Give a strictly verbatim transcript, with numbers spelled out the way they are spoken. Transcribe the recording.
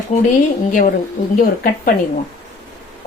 கூடி இங்கே ஒரு இங்கே ஒரு கட் பண்ணிடுவோம்.